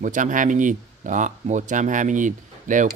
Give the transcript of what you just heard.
120.000. Đó, 120.000 đều.